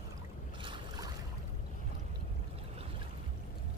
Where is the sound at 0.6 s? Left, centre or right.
Centre.